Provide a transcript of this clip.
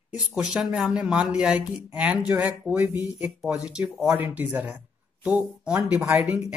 इस क्वेश्चन में हमने मान लिया है कि n जो है कोई भी एक positive odd integer है, तो ऑन डिवाइडिंग।